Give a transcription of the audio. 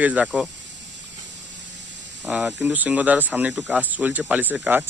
দেখো, কিন্তু সিংহদ্বারের সামনে একটু কাজ চলছে, পালিশের কাজ।